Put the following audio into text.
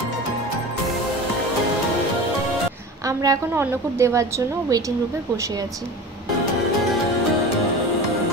আমরা এখন অন্নকূট দেওয়ার জন্য ওয়েটিং রুমে বসে আছি।